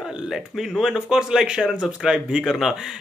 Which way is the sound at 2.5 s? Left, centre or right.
Centre.